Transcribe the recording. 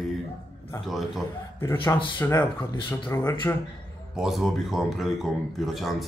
I to je to. Piroćanci su neophodni sutra uveče. Pozvao bih ovom prilikom Piroćance.